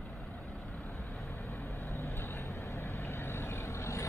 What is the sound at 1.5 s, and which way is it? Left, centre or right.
Vehicle, left.